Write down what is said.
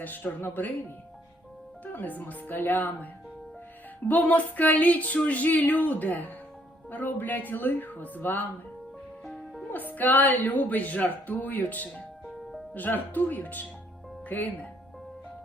Ж, чорнобриві, та не з москалями, бо москалі чужі люди, роблять лихо з вами. Москаль любить жартуючи, жартуючи, кине.